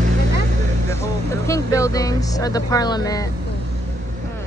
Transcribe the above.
The pink buildings are the parliament.